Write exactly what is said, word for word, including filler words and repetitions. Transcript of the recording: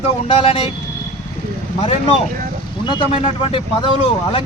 ఉండాలని, మరెన్నో ఉన్నతమైనటువంటి పదవులు అలంకరించాలని.